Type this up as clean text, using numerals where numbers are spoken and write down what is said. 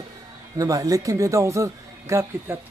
Nima, lekin bu yerda hozir gap ketyapti.